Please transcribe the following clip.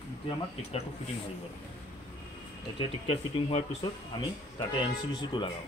এতিয়া আমাৰ টিক্কাটো ফিটিং হৈ গ'ল। এতিয়া টিক্কা ফিটিং হোৱাৰ পিছত আমি তাতে MCBCটো লগাওঁ।